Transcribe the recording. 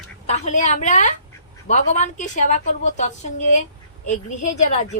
তাহলে আমরা ভগবানকে সেবা করব, তৎসঙ্গে এই গৃহে যারা।